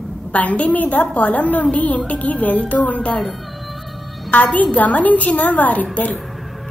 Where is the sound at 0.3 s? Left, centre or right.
Left.